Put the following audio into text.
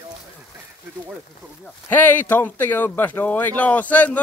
Hej tomtegubbar, slå i glasen.